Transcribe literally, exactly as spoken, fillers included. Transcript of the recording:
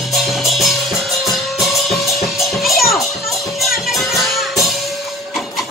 哎呦，